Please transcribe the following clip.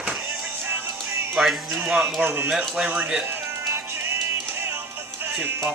Like if you want more of a mint flavor, get two.